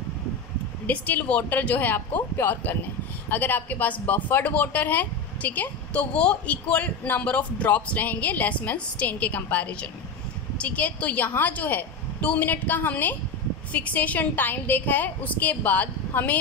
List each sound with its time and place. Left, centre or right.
0.8 s speech: centre